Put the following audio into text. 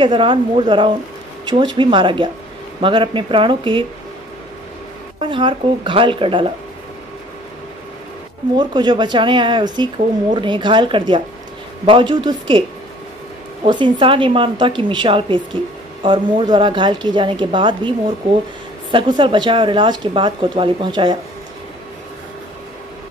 के दौरान मोर द्वारा चोंच भी मारा गया, मगर अपने प्राणों के हार को घायल कर डाला। मोर को जो बचाने आया उसी को मोर ने घायल कर दिया। बावजूद उसके उस इंसान ने मानवता की मिसाल पेश की और मोर द्वारा घायल किए जाने के बाद भी मोर को सकुशल बचाया और इलाज के बाद कोतवाली पहुंचाया।